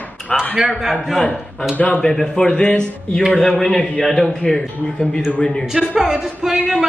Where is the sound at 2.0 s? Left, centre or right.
Centre.